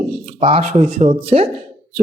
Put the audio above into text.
পাশ হয়েছে হচ্ছে।